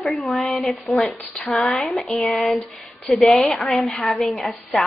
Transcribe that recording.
Everyone, it's lunchtime, and today I am having a